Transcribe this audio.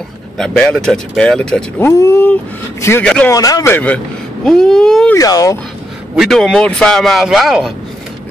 Now barely touch it, barely touch it. Ooh, you got going on, baby. Ooh, y'all. We doing more than 5 miles per hour.